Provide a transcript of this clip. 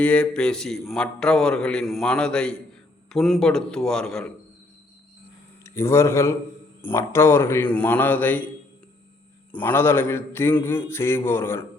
பேசி மற்றவர்களின் மனதை புண்படுத்துவார்கள். இவர்கள் மற்றவர்களின் மனதளவில் தீங்கு செய்பவர்கள்.